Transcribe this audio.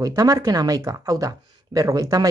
50 ken 11, hau da, 53.